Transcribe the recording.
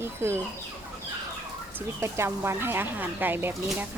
นี่คือ ชีวิตประจำวันให้อาหารไก่แบบนี้นะคะ